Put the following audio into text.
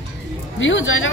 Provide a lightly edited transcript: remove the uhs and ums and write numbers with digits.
Bihu Jay.